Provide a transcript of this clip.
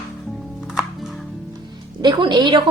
দেখুন, এইরকম।